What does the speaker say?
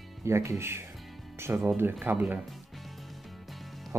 Jakieś przewody, kable.